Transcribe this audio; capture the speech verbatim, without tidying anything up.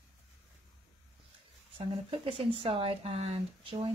So I'm going to put this inside and join.